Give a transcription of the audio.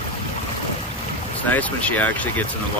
It's nice when she actually gets in the water.